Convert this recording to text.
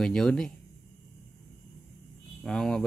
Nhớn ấy. Mà.